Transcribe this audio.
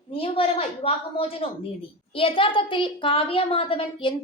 നിയമപരമായി വിവാഹമോചനവും നേടി. യഥാർത്ഥത്തിൽ കാവ്യ മാധവൻ.